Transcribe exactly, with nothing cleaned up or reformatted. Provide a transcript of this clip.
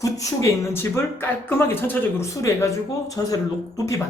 구축에 있는 집을 깔끔하게 전체적으로 수리해가지고 전세를 높- 높이 받는.